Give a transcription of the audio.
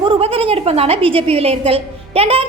ഉപതെരഞ്ഞെടുപ്പെന്നാണ് BJP വിലയിരുത്തൽ.